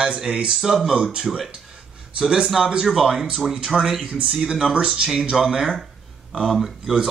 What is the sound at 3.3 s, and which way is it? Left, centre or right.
Speech, centre.